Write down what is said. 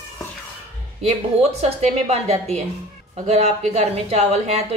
ये बहुत सस्ते में बन जाती है। अगर आपके घर में चावल हैं तो।